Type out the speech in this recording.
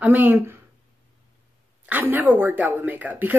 I mean, I've never worked out with makeup because